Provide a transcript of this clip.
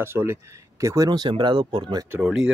Girasoles que fueron sembrados por nuestro líder.